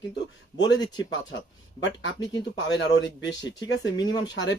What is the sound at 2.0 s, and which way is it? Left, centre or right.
Speech, left.